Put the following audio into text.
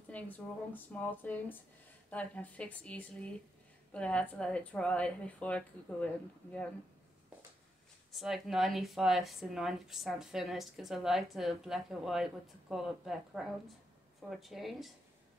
Things wrong, small things that I can fix easily, but I had to let it dry before I could go in again. It's like 95 to 90% finished because I like the black and white with the colored background for a change.